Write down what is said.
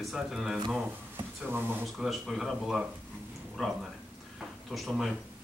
Отрицательная, но в целом могу сказать, что игра была равная. То, что мы